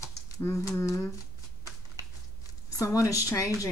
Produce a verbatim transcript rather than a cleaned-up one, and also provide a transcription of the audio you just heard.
Mm-hmm. Someone is changing.